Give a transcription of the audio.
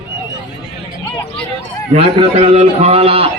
జాగ్రత్తగా తోలుకోవాలా.